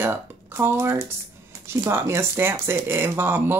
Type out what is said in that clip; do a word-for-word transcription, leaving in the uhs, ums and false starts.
Up cards. She bought me a stamp set that involved